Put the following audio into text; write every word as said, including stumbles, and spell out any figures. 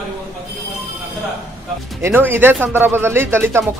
ಇನ್ನು ಇದೇ ಸಂದರ್ಭದಲ್ಲಿ ದಲಿತ ಮುಖ.